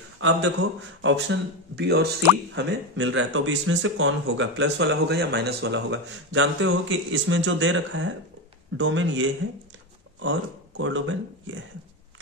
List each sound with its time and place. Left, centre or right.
0.2 s speech: right